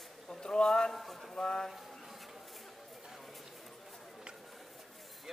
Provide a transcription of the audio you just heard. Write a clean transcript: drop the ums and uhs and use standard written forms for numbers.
Controlant, controlant.